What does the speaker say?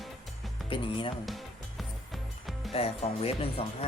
เป็นอย่างนี้นะผม แต่ของเวฟ125